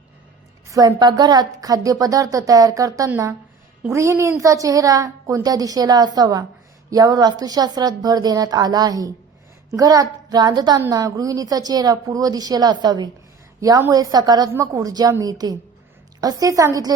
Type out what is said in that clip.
स्वयंपाकघरात खाद्यपदार्थ तयार करताना गृहिणींचा चेहरा कोणत्या दिशेला असावा यावर वास्तुशास्त्रात भर देण्यात आला आहे. घरात रांधताना गृहिणीचा चेहरा पूर्व दिशेला असावे, यामुळे सकारात्मक ऊर्जा मिळते असे सांगितले.